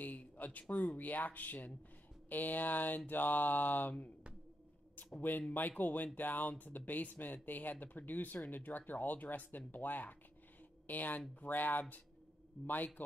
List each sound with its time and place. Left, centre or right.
0.0 s speech: left
5.5 s speech: left